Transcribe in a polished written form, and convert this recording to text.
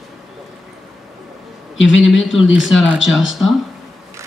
Evenimentul din seara aceasta.